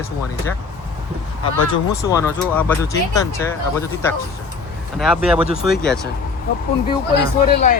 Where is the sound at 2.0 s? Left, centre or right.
Centre.